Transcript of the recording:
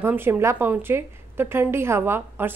हम शिमला पहुँचे तो ठंडी हवा और।